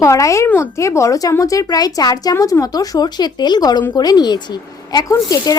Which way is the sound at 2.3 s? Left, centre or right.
Left.